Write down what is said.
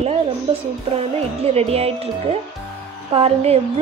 ரொம்ப சூப்பரான இட்லி ரெடி ஆகிட்டுருக்கு. பாருங்கள் எவ்வளோ.